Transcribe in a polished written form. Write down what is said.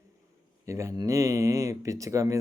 ఇవన్నీ పిచ్చుక మీద.